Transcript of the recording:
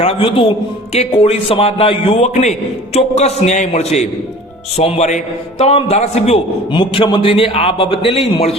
જણાવ્યું હતું કે કોળી સમાજના યુવકને ચોક્કસ ન્યાય મળશે. સોમવારે તમામ ધારાસભ્યો મુખ્યમંત્રીને આ બાબતને લઈ મળશે.